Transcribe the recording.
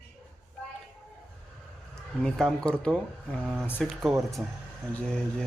मी काम करतो सीट कवरचं, म्हणजे जे.